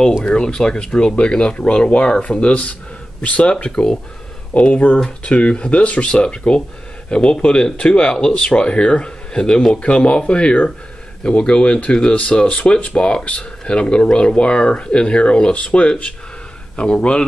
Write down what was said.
Hole here. Looks like it's drilled big enough to run a wire from this receptacle over to this receptacle, and we'll put in two outlets right here, and then we'll come off of here and we'll go into this switch box, and I'm going to run a wire in here on a switch. I'm going to run it.